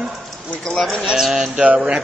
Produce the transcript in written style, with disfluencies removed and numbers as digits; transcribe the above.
Week 11, yes. And we're going to have